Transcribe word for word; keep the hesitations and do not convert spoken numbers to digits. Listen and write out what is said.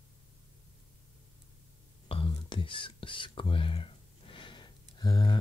Of this square. Uh,